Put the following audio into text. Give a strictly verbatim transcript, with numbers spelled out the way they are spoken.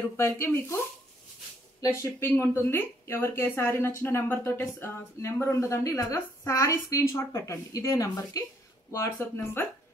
రూపాయలకి మీకు plus shipping ఉంటుంది. ఎవరికి ఏ శారీ నచ్చిన నెంబర్ తోటే, నెంబర్ ఉండదండి, ఇలాగా శారీ స్క్రీన్ షాట్ పెట్టండి ఇదే నెంబర్కి, వాట్సాప్ నెంబర్.